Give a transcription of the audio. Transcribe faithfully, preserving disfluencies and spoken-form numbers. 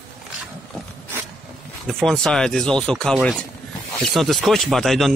The front side is also covered. It's not a scotch, but I don't